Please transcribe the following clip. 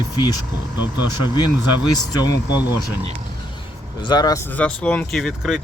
Фішку, тобто, щоб він завис в цьому положенні. Зараз заслонки відкриті.